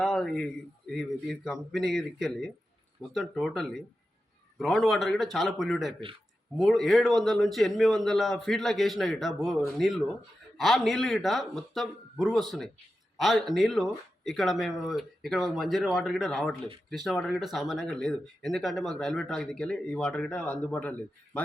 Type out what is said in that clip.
ఈ కంపెనీ దిక్కెళ్ళి మొత్తం totally ground water కూడా చాలా పొల్యూట్ అయిపోయింది. 700 నుంచి 800 ఫీట్లకు వేసిన గిట నీళ్ళు, ఆ నీళ్ళు గిట మొత్తం బురుగు వస్తున్నాయి. ఆ నీళ్ళు ఇక్కడ మాకు మంజీరా వాటర్ గిట రావట్లేదు, కృష్ణ వాటర్ గిట సామాన్యంగా లేదు. ఎందుకంటే మాకు రైల్వే ట్రాక్ దిక్కెళ్ళి ఈ వాటర్ గిట అందుబాటులో లేదు.